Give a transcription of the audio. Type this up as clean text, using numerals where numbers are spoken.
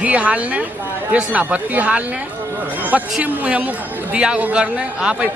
घी हाल्ने, त्यसमा बत्ती हाल्ने, पश्चिम मुहे मुख दियाको गर्ने, आफै।